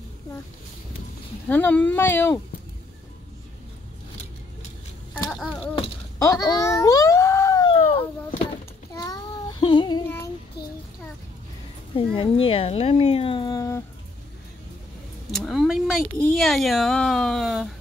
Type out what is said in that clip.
Nó nằm may không? Oh, wow. Nhẹ lên nè. Mấy mấy ia giờ.